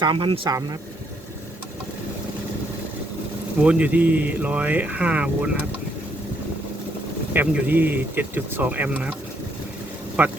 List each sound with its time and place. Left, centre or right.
0.0 s speech: right
3.6 s speech: centre
7.3 s speech: right
10.2 s speech: centre